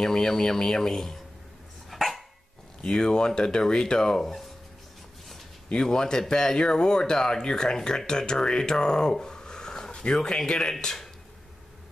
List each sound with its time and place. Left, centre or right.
0.0 s speech: centre
1.9 s dog: centre
2.8 s speech: centre
5.7 s speech: centre